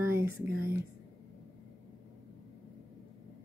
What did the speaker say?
Nice, guys.